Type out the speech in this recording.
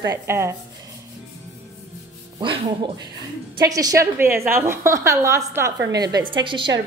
But Texas Shutterbiz. I lost thought for a minute, but it's Texas Shutter.